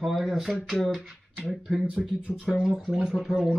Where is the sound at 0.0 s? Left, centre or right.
Centre.